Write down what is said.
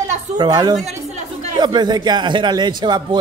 Probalo. Yo pensé que era leche, va pues.